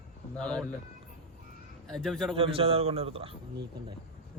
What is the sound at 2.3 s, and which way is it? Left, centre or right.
A man's voice, centre.